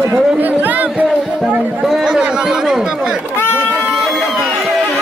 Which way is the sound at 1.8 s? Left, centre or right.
Centre.